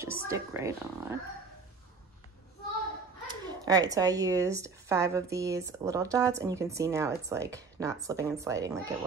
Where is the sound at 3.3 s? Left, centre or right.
Centre.